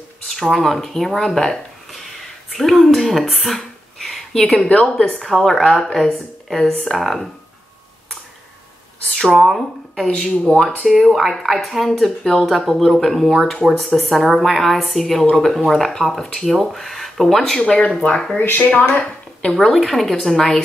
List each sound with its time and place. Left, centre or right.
0.3 s a sound: centre
0.7 s speech: centre
4.6 s a woman's voice: left
5.2 s speech: centre
9.3 s speech: centre
10.0 s a woman's voice: left
10.4 s a woman's voice: centre
17.6 s a woman's voice: left
19.5 s a woman's voice: centre